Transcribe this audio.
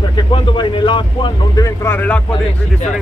Perché quando vai nell'acqua non deve entrare l'acqua dentro i differenziali.